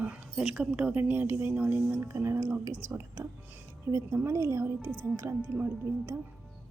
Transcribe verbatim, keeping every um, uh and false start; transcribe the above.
Welcome to Aganya Divine All in One Kannada ವ್ಲಾಗ್ಗೆ ಸ್ವಾಗತ. ಇವತ್ತು ನಮ್ಮ ಮನೇಲಿ ಯಾವ ರೀತಿ ಸಂಕ್ರಾಂತಿ ಮಾಡಿದ್ವಿ ಅಂತ.